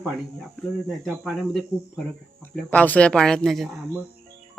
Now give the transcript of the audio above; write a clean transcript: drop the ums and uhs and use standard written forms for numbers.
पाणी आपलं नाही, त्या पाण्यामध्ये खूप फरक आहे आपल्या. पावसाळ्या पाण्यात नाही. हा, मग.